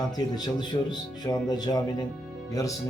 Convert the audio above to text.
Şantiyede çalışıyoruz. Şu anda caminin yarısını